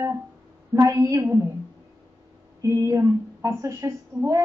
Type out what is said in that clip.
наивны. И по существу.